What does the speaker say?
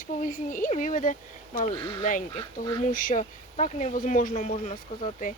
По весні і виведе маленьких, тому що так невозможно, можна сказати.